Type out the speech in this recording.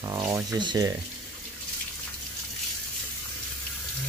好，谢谢。